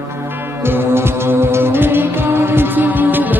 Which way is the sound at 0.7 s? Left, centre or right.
Right.